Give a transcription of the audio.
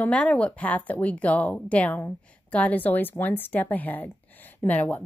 No matter what path that we go down, God is always one step ahead. No matter what